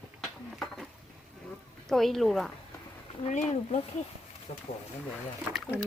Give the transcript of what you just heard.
Koj ib lus los? Ib lus plaub khij.